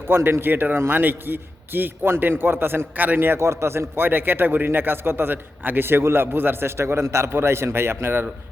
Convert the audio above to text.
Content ক্রিয়েটারের মানে কি, কি কন্টেন্ট করতেছেন, কারে নিয়ে করতেছেন, কয়টা ক্যাটাগরি নিয়ে কাজ করতেছেন, আগে সেগুলা বোঝার চেষ্টা করেন, তারপর আইসেন ভাই আপনারা।